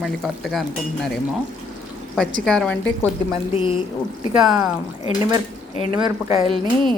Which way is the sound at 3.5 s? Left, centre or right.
Left.